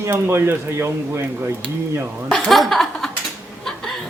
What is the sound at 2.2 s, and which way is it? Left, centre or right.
Speech, centre.